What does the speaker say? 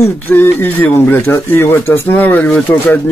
Ты иди вон, блядь, и вот останавливаю только одни.